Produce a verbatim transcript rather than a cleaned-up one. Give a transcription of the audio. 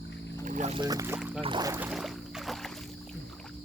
อย่างเบิ่งนั่นครับ